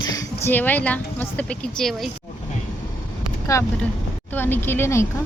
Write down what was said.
जेवायला मस्तपैकी जेवायचं. का बरं, तू आणि केले नाही का?